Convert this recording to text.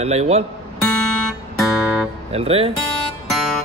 El la igual, el re.